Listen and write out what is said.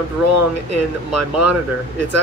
Wrong in my monitor. It's